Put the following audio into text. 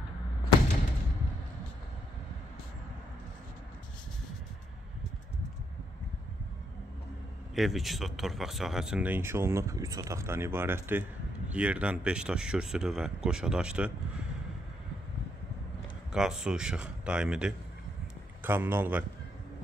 Ev 2 sot torpaq sahəsində inşa olunub, 3 otaqdan ibarətdir. Yerdən 5 daş kürsülü və qoşa daşdır. Qaz, su, işıq daimidir. Kommunal və